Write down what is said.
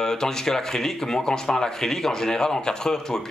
Tandis que l'acrylique, moi quand je peins l'acrylique, en général en 4 heures, tout est